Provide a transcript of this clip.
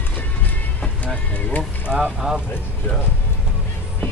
Okay, well, I'll Nice job.